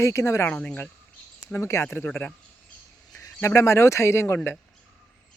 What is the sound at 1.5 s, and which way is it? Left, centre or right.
Speech, left.